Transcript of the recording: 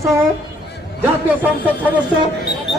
সহ জাতীয় সংসদ সদস্য।